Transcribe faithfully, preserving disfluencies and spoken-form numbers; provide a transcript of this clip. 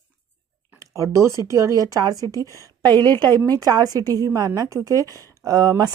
और दो सीटी और या चार सीटी, पहले टाइम में चार सीटी ही मारना, क्योंकि।